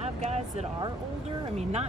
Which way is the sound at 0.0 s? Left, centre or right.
Right.